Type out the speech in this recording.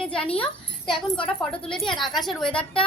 জানিও। তো এখন কটা ফটো তুলে দিই। আর আকাশের ওয়েদারটা।